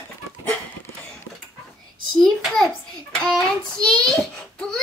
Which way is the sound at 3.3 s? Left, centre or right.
Centre.